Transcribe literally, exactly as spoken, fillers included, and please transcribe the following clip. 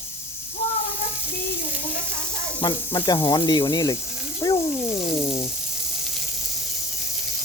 พ่อมันก็ดีอยู่มันก็ช้าใช่ มันมันจะหอนดีกว่านี้เลยปิ้ว